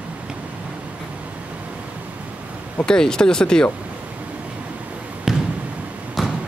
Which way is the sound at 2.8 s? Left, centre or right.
Centre.